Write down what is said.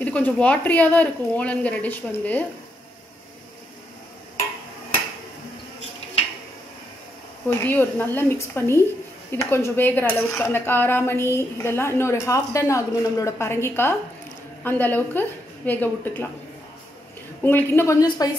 இது கொஞ்சம் வாட்டரியாக தான் இருக்கும் ஓலங்கிற டிஷ் வந்து. இதையும் ஒரு நல்லா மிக்ஸ் பண்ணி இது கொஞ்சம் வேகிற அளவுக்கு அந்த காராமணி இதெல்லாம் இன்னொரு ஹாஃப் டன் ஆகணும் நம்மளோட பரங்கிக்காய், அந்த அளவுக்கு வேக விட்டுக்கலாம். உங்களுக்கு இன்னும் கொஞ்சம் ஸ்பைசி.